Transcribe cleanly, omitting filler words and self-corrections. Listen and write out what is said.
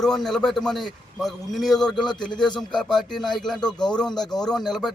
నిలబెట్టమని మాకు ఉండి నియోజకవర్గంలో తెలుగుదేశం పార్టీ నాయకులు అంటే గౌరవం ఉంది. ఆ గౌరవాన్ని నిలబెట్ట.